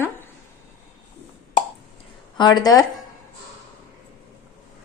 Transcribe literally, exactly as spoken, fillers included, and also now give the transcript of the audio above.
હળદર.